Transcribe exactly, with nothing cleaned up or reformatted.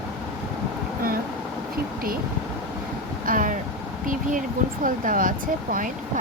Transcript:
Fifty আর PV এর গুণফল দেওয়া আছে পয়েন্ট।